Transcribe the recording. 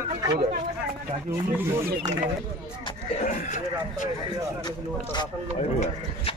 हो जाएगा।